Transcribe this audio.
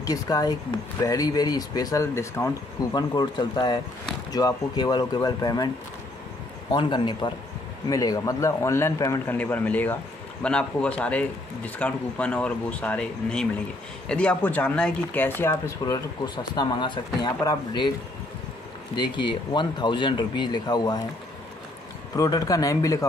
इसका एक very very special discount coupon code चलता है जो आपको केवल और केवल पेमेंट ऑन करने पर मिलेगा, मतलब ऑनलाइन पेमेंट करने पर मिलेगा, वरना आपको वह सारे डिस्काउंट कूपन और वो सारे नहीं मिलेंगे। यदि आपको जानना है कि कैसे आप इस प्रोडक्ट को सस्ता मंगा सकते हैं, यहाँ पर आप रेट देखिए 1000 रुपीज़ लिखा हुआ है, प्रोडक्ट का नेम भी लिखा।